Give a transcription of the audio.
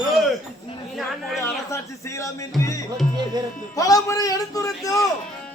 அரசாட்சி செய்யலாம் என்று பல முறை எடுத்துரைத்தோம்.